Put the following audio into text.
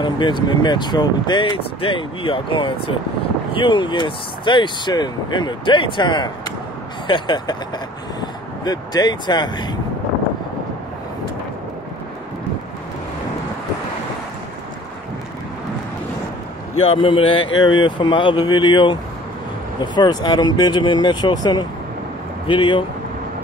Benjamin Metro today. Today we are going to Union Station in the daytime. The daytime. Y'all remember that area from my other video? The first Adam Benjamin Metro Center video?